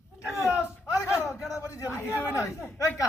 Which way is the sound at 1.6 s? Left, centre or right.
Left.